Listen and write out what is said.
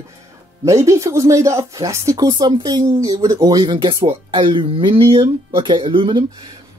Maybe if it was made out of plastic or something, it would, or even guess what, aluminium. Okay, aluminum.